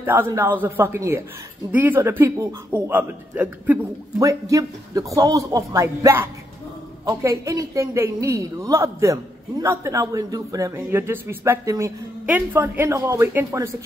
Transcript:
$1,000 a fucking year. These are the people who give the clothes off my back. Okay, anything they need, love them. Nothing I wouldn't do for them, and you're disrespecting me in the hallway, in front of security.